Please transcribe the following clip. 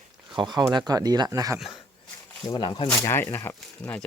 เขาเข้าแล้วก็ดีละนะครับ เดี๋ยววันหลังค่อยมาย้ายนะครับ น่าจะ